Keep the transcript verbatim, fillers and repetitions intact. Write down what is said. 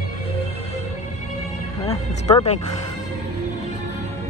Eh, it's Burbank.